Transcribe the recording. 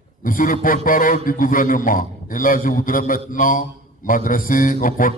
Monsieur le porte-parole du gouvernement, et là je voudrais maintenant m'adresser au porte.